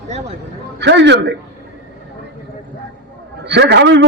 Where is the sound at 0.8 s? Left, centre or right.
Right.